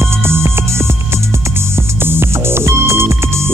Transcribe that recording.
(no speech)